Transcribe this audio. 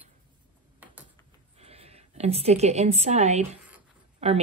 and stick it inside our